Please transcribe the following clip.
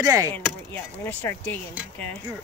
And we're gonna start digging, okay?